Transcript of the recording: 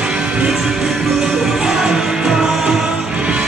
It's the people who have the power.